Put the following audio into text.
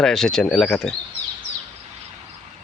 এসেছেন এলাকাতে?